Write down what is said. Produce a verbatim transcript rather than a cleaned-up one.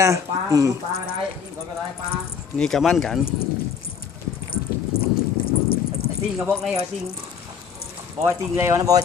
ปลา อืม ปลาได้ติ้งก็ได้ปลา นี่ก็มั่นกัน ไอ้ติ้งก็บอกเลยไอ้ติ้ง บอยติ้งเลยนะบอย.